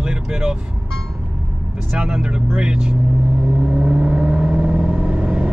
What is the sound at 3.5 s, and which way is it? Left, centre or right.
Vehicle, right.